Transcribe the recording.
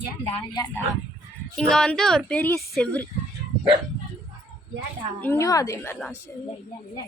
ஏன்டா ஏன்டா? இங்கே வந்து ஒரு பெரிய செவுரு. ஏன்டா? இங்கேயும் அதே மாதிரி தான் செவுரு.